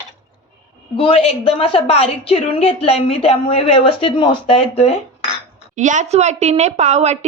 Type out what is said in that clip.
गूळ एकदम असा बारीक चिरून घेतलाय मी, त्यामुळे व्यवस्थित मोजता येतोय. याच वाटीने पाव वाटी.